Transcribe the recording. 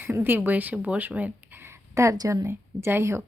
দিব এসে বসবেন তার জন্যে। যাই হোক।